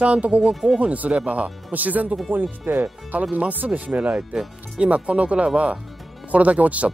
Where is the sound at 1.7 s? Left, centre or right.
Right.